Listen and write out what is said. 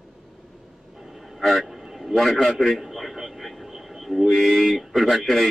All right, one in custody. We put it back to